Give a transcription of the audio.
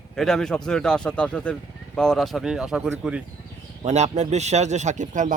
এটা আমি সবচেয়ে এটা আশা, তার সাথে পাওয়ার আশা আমি আশা করি। মানে আপনার বিশ্বাস যে শাকিব খান।